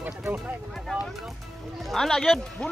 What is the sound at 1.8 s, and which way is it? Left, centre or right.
Speech, centre.